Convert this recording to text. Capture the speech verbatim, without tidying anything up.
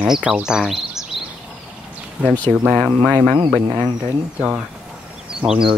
Hãy cầu tài, đem sự may mắn bình an đến cho mọi người.